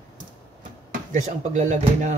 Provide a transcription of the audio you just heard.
Guys, ang paglalagay ng